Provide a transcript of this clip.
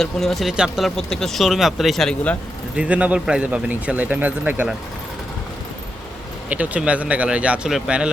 পূর্ণিমা শাড়ি চারতলার প্রত্যেকটা শোরুমে আপনারা এই শাড়িগুলো রিজনেবল প্রাইসে পাবেন ইনশাল্লাহ। এটা ম্যাজেন্ডা কালার, এটা হচ্ছে ম্যাজেন্ডা কালার, এই যে আঁচলের প্যানেল।